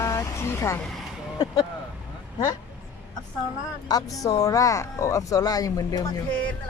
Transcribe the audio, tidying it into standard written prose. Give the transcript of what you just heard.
ที่ทาง ฮะ อัพซอล่า อัพโซล่าโออัพโซล่ายังเหมือนเดิมอยู่